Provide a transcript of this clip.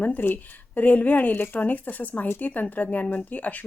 मंत्री, रेल्वे आणि इलेक्ट्रॉनिक्स तसंच माहिती तंत्रज्ञान मंत्री अश्विनी.